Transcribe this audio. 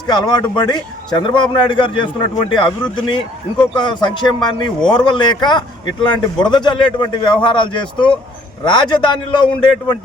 అలవాటు పడి చంద్రబాబు నాయుడు గారు చేస్తున్నటువంటి అభివృద్ధిని, ఇంకొక సంక్షేమాన్ని ఓర్వలేక ఇట్లాంటి బురద జల్లేటువంటి వ్యవహారాలు చేస్తూ రాజధానిలో ఉండేటువంటి.